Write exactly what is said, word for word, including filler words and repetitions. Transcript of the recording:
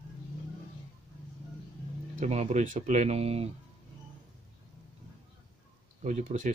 Ito mga bro, yung supply ng audio processor.